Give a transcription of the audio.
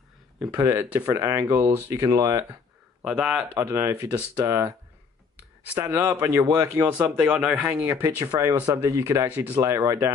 You can put it at different angles. You can lie it like that. I don't know if you just stand it up and you're working on something, I don't know, hanging a picture frame or something, you could actually just lay it right down.